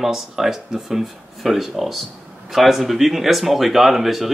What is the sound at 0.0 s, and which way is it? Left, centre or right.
Speech, centre.